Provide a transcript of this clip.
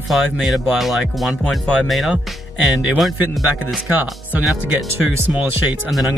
5 meter by like 1.5 meter, and it won't fit in the back of this car. So I'm gonna have to get two smaller sheets, and then I'm